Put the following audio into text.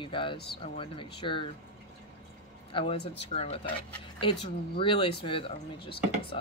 You guys, I wanted to make sure I wasn't screwing with it. It's really smooth. Let me just get this out.